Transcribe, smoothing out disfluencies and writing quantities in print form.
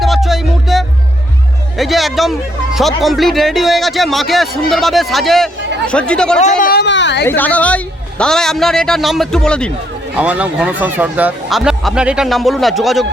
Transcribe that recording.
পাচ্ছ এই মুহূর্তে এই যে একদম সব কমপ্লিট রেডি হয়ে গেছে, মাকে সুন্দরভাবে সাজে সজ্জিত করেছে এই দাদা ভাই। দাদা ভাই, আপনার এটার নাম একটু বলে দিন। আমার নাম ঘনশ্যাম সর্দার। আপনার এটার নাম বলুন আর যোগাযোগ।